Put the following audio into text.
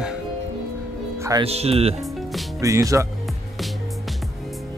还是旅行社。